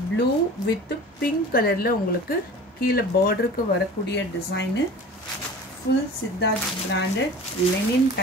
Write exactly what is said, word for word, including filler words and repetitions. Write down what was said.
Blue with pink கலரில் உங்களுக்கு கீழே பார்டருக்கு வரக்கூடிய design. Full Siddharth branded linen.